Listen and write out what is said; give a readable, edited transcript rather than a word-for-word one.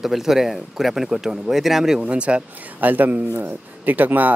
तपाईँले थोरै कुरा पनि कोट्याउनु भयो, यति राम्रै हुनुहुन्छ। अहिले त टिकटकमा।